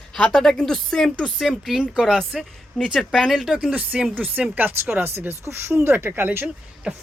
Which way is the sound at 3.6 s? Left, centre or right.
Centre.